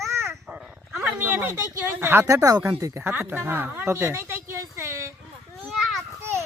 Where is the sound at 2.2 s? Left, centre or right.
Right.